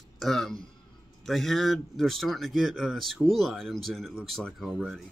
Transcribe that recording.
They're starting to get school items in, it looks like already.